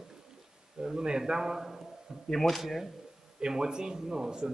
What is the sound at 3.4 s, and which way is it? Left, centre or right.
Speech, centre.